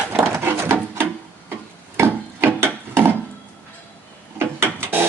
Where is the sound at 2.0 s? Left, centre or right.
Right.